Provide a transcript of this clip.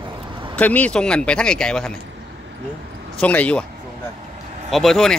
เคยมีส่งกันไปทางไกลๆ บ่ครับเนี่ย ส่งได้อยู่วะ ส่งได้ ขอเบอร์โทรเนี่ย